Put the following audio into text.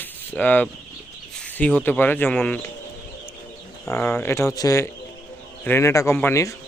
C হতে পারে, যেমন এটা হচ্ছে রেনেটা কোম্পানির।